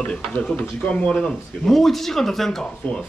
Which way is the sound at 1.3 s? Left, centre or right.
Centre.